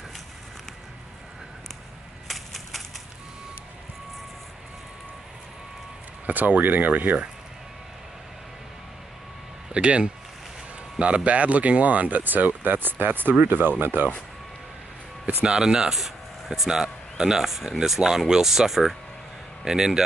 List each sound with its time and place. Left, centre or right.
2.2 s a sound: centre
6.2 s speech: right
9.7 s speech: right
15.4 s speech: centre
15.9 s speech: centre